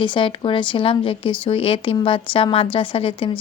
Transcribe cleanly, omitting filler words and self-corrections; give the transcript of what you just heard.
Decide করেছিলাম যে কিছু এতিম বাচ্চা, মাদ্রাসার এতিম।